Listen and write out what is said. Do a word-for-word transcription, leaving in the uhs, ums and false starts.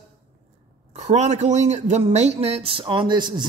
Chronicling the maintenance on this.